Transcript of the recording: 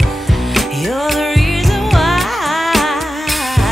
You're the reason why.